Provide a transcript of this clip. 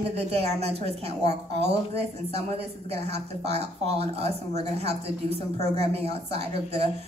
End of the day, our mentors can't walk all of this, and some of this is going to have to fall on us, and we're going to have to do some programming outside of the